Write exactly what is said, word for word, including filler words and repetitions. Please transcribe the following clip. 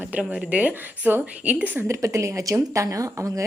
மாத்திரம் வருது. ஸோ இந்த சந்தர்ப்பத்திலேயாச்சும் தனா அவங்க.